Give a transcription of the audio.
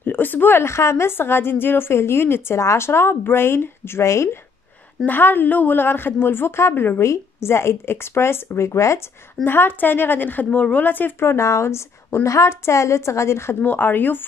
الأسبوع الخامس غادي نديرو فيه ال unit 10 brain drain. النهار الأول غنخدمو ال vocabulary زائد express regret. النهار الثاني غادي نخدمو relative pronouns، والنهار الثالث غادي نخدمو are you.